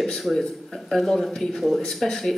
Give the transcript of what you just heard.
With a lot of people, especially